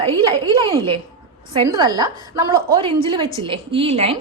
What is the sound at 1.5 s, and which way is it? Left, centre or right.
A woman's voice, centre.